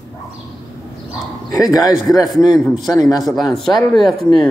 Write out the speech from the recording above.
Hey guys, good afternoon from sunny Mazatlan. Saturday afternoon.